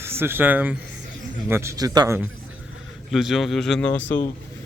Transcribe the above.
Słyszałem, znaczy czytałem, ludzie mówią, że no są